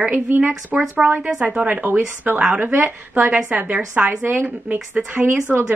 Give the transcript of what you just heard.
A V-neck sports bra like this, I thought I'd always spill out of it, but like I said, their sizing makes the tiniest little difference.